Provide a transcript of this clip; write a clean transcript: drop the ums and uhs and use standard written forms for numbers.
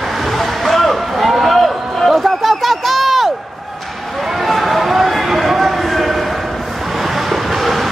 Go, go, go, go, go!